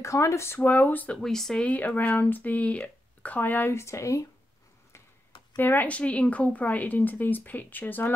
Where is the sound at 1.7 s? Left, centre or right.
Centre; by 4.2 s left.